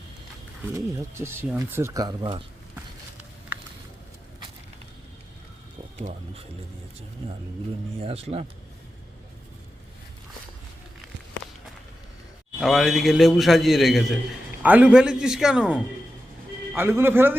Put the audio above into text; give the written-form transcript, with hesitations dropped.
এই হচ্ছে শ্রেয়াংসের কারবার। কত আলু ফেলে দিয়েছে, আমি আলুগুলো নিয়ে আসলাম। আবার এদিকে লেবু সাজিয়ে রেখেছে। আলু ফেলেছিস কেন? আলুগুলো ফেলে।